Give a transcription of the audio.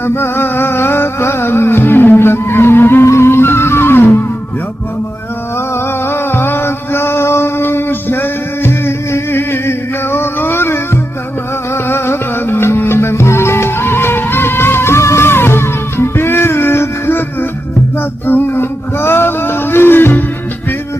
Benden. Yapamayacağım şey ne olur isteme benden. Bir kırık sazım kaldı, bir.